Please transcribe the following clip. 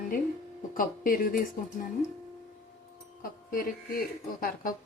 అండి, ఒక కప్పు పెరుగు తీసుకుంటున్నాను. కప్పు పెరుగుకి ఒక అరకప్పు.